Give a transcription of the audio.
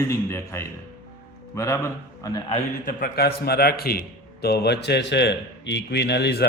Building દેખાય છે, બરાબર? અને આવી રીતે પ્રકાશમાં રાખી તો વચ્ચે છે એ ક્વીન.